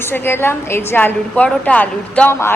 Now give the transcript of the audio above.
এসে গেলাম, এই যে আলুর পরোটা, আলুর দম।